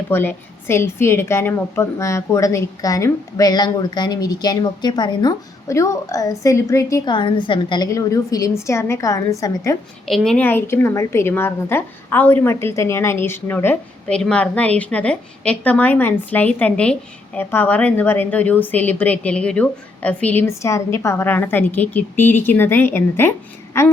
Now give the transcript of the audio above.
പോലെ സെൽഫി എടുക്കാനും ഒപ്പം കൂടെ നിൽക്കാനും വെള്ളം കൊടുക്കാനും ഇരിക്കാനും ഒക്കെ പറയുന്നു. ഒരു സെലിബ്രിറ്റിയെ കാണുന്ന സമയത്ത് അല്ലെങ്കിൽ ഒരു ഫിലിം സ്റ്റാറിനെ കാണുന്ന സമയത്ത് എങ്ങനെയായിരിക്കും നമ്മൾ പെരുമാറുന്നത്, ആ ഒരു മട്ടിൽ തന്നെയാണ് അനീഷിനോട് പെരുമാറുന്നത്. അനീഷിനത് വ്യക്തമായി മനസ്സിലായി തന്റെ പവർ എന്ന് പറയുന്നത് ഒരു സെലിബ്രിറ്റി അല്ലെങ്കിൽ ഒരു ഫിലിം സ്റ്റാറിന്റെ പവറാണ് തനിക്ക് കിട്ടിയിരിക്കുന്നത് എന്നത്.